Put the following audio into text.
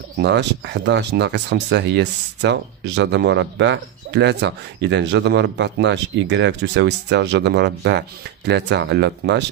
12، 11 ناقص 5 هي 6 جذر مربع 3. إذا جذر مربع 12 y تساوي 6 جذر مربع 3 على 12.